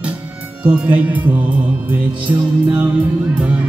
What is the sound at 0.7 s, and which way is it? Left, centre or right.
Music, centre.